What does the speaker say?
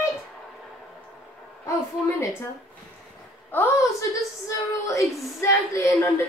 Oh, 4 minutes, huh? Oh, so this server will exactly end on the